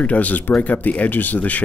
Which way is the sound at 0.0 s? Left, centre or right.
Left.